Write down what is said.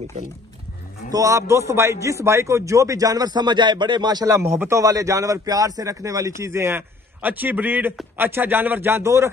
तो आप दोस्तों भाई, जिस भाई को जो भी जानवर समझ आए, बड़े माशाल्लाह मोहब्बतों वाले जानवर, प्यार से रखने वाली चीजें हैं, अच्छी ब्रीड, अच्छा जानवर, जहां दो रख।